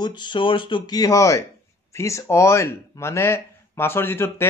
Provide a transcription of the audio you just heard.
Food চ'ৰ্চটো কি হয়? Fish oil, মানে মাছৰ যিটো তেল।